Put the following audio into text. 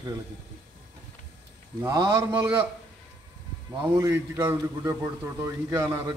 క్రితం నార్మల్గా మామూలుగా ఇంటికాడ ఉండి గుడ్డపోటుతోటో ఇంకా అనారోగ్యం.